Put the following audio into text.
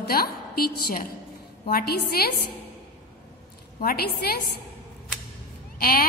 The picture. What is this? What is this?